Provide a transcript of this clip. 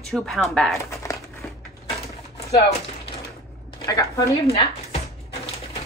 2-pound bags. So I got plenty of nets.